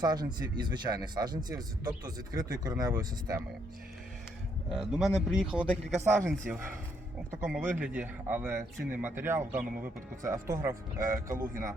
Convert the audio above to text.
Саджанців і звичайних саджанців, тобто з відкритою кореневою системою. До мене приїхало декілька саджанців в такому вигляді, але цінний матеріал, в даному випадку це автограф Калугіна.